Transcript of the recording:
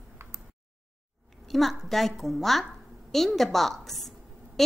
今、大根は in the box.